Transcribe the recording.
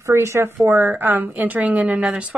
Farisha for entering in another